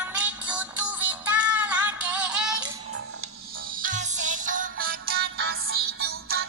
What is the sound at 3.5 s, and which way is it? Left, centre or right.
Music, right.